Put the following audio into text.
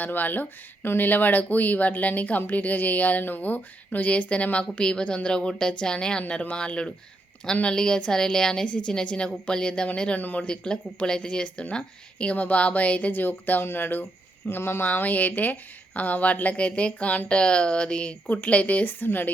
వాళ్ళు. నువ్వు నిలబడకు, ఈ వడ్లన్నీ కంప్లీట్గా చేయాలి, నువ్వు చేస్తేనే మాకు పీప తొందరగా కుట్టచ్చు అని అన్నారు మా అల్లుడు. అన్నోళ్ళు ఇక సరేలే అనేసి చిన్న చిన్న కుప్పలు చేద్దామని 2-3 దిక్కుల కుప్పలు అయితే చేస్తున్నా. ఇక మా బాబాయ్ అయితే జోకుతూ ఉన్నాడు. ఇంకా మా మామయ్య అయితే వడ్లకైతే కాంట అది కుట్లు అయితే వేస్తున్నాడు.